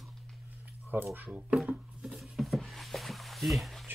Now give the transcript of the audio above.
Хороший упор. И